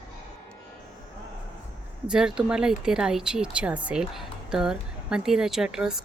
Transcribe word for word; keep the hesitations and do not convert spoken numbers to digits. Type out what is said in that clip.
जर तुम्हाला इथे राहायची इच्छा असेल तर मंदिराच्या ट्रस्ट.